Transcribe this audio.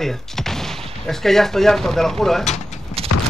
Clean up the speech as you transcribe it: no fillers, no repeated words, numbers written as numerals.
Es que ya estoy harto, te lo juro, ¿eh?